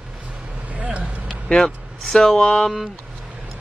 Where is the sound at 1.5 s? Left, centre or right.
Centre.